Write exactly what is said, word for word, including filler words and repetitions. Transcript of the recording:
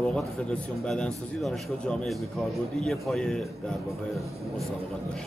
مسابقات فدراسیون بدنسازی دانشگاه جامع علمی کاربردی یه پای در واقع مسابقات داشت.